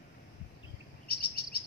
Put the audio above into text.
(no speech)